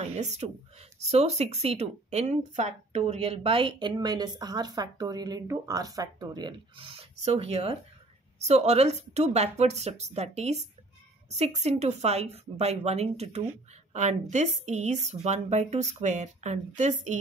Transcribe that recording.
Minus 2. So 6C2 n factorial by n minus r factorial into r factorial. So here, so or else two backward steps, that is 6 into 5 by 1 into 2, and this is 1 by 2 square, and this is